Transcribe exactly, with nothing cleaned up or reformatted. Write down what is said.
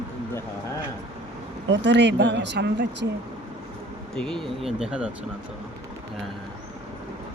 দেখা, হ্যাঁ। ও তো রে সামনে যাচ্ছে। দেখি, ইয়ে দেখা যাচ্ছে না তো। হ্যাঁ।